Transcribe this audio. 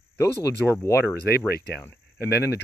Those will absorb water as they break down, and then in the